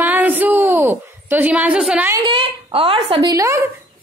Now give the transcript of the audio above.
हिमांशु। तो हिमांशु सुनाएंगे और सभी लोग।